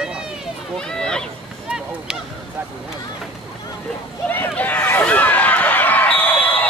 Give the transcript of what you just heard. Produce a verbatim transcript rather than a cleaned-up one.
Score from wherever. You're always attacking one.